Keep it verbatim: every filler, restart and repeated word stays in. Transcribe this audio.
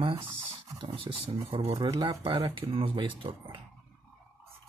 Más. Entonces es mejor borrarla para que no nos vaya a estorbar.